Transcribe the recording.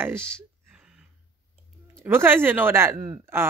Because you know that